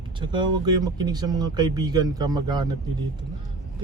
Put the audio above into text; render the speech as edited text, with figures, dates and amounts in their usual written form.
Tsaka huwag kayo makinig sa mga kaibigan kamag-anak niyo dito.